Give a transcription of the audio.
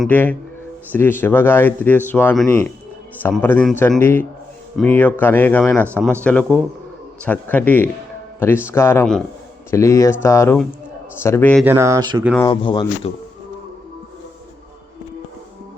ఉంటే శ్రీ శివగాయత్రి స్వామిని సంప్రదించండి. మీ యొక్క అనేకమైన సమస్యలకు చక్కటి పరిష్కారము తెలియజేస్తారు. సర్వే జనా సుఖినో భవంతు.